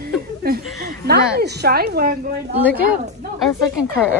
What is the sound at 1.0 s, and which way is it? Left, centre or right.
Speech, right.